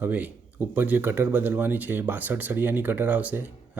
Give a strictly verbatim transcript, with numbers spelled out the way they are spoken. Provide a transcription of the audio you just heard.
હવે ઉપર જે કટર બદલવાની છે એ બાસઠ સળિયાની કટર આવશે.